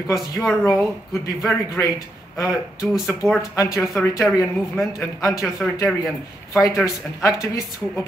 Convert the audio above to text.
Because your role could be very great to support anti-authoritarian movement and anti-authoritarian fighters and activists who